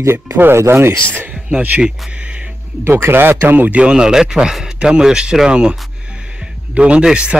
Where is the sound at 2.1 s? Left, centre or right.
Centre.